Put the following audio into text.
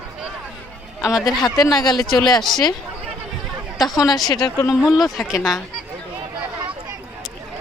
আমাদের হাতের নাগালে চলে আসে, তখন আর সেটার কোনো মূল্য থাকে না।